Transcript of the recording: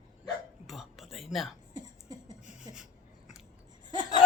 Ba, patay na.